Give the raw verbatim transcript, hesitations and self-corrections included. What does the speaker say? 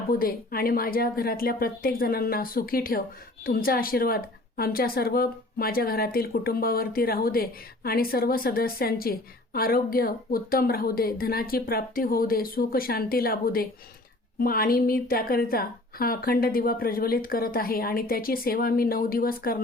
लाभू दे आणि माझ्या घरातल्या प्रत्येक जणांना सुखी ठेव. तुमचा आशीर्वाद आमच्या सर्व माझ्या घरातील कुटुंबावरती राहू दे आणि सर्व सदस्यांचे आरोग्य उत्तम राहू दे, धनाची प्राप्ती होऊ दे, सुख शांती लाभू दे. मग आणि मी त्याकरिता हा अखंड दिवा प्रज्वलित करत आहे आणि त्याची सेवा मी नऊ दिवस करणार.